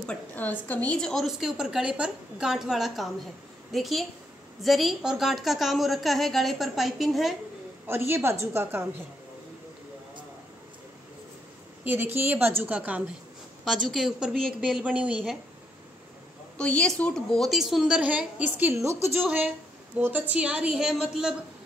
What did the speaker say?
कमीज और उसके ऊपर गले पर गांठ वाला काम है। देखिए जरी और गांठ का काम हो रखा है, गले पर पाइपिंग है और ये बाजू का काम है। ये देखिए ये बाजू का काम है, बाजू के ऊपर भी एक बेल बनी हुई है। तो ये सूट बहुत ही सुंदर है, इसकी लुक जो है बहुत अच्छी आ रही है, मतलब।